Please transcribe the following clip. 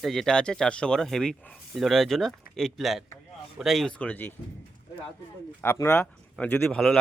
যেটা আছে 412 হেভি লোডারের জন্য 8 প্লায়ার, ওটাই ইউজ করেছি। আপনারা যদি ভালো।